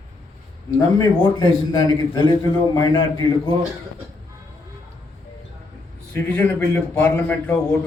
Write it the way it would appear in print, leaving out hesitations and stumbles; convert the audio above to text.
నమ్మి ఓట్లు వేసిన దానికి దళితులు, మైనార్టీలకు సిటిజన్ బిల్లుకు పార్లమెంట్లో ఓటు.